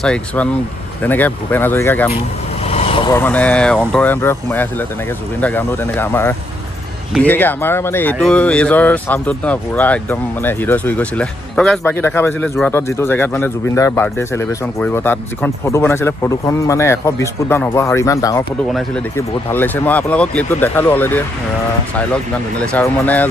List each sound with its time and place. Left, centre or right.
0.0 s speech: centre
2.6 s vehicle: left
3.2 s speech: centre
18.7 s speech: centre
22.7 s speech: centre